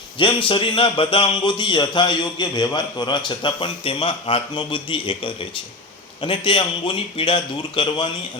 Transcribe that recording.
જેમ શરીરના બધા અંગોથી યથાયોગ્ય વ્યવહાર કરવા છતાં પણ તેમાં આત્મબુદ્ધિ એક જ રહે છે અને તે અંગોની પીડા દૂર કરવાની.